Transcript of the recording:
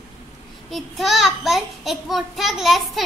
इथं आपण एक मोठा ग्लास.